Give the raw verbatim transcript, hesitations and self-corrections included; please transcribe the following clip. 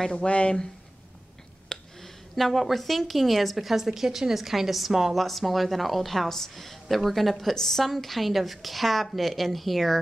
Right away. Now what we're thinking is, because the kitchen is kind of small, a lot smaller than our old house, that we're gonna put some kind of cabinet in here.